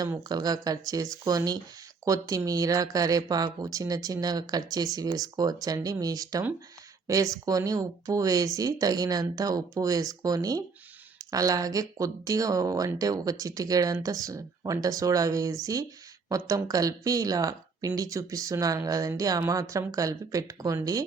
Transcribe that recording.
ముక్కలుగా కట్ చేసుకొని కొత్తిమీర, కరివేపాకు చిన్న చిన్నగా కట్ చేసి వేసుకోవచ్చండి, మీ ఇష్టం. వేసుకొని ఉప్పు వేసి తగినంత ఉప్పు వేసుకొని అలాగే కొద్దిగా అంటే ఒక చిటికెడంత వంట సోడా వేసి మొత్తం కలిపి ఇలా పిండి చూపిస్తున్నాను కదండి, ఆ మాత్రం కలిపి పెట్టుకోండి.